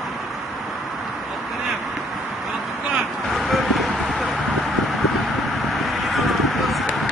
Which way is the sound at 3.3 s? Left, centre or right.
Centre.